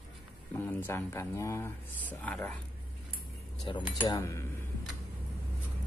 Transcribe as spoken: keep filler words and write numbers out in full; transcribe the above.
Mengencangkannya searah jarum jam.